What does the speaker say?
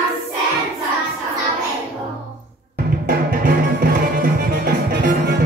Serca całego.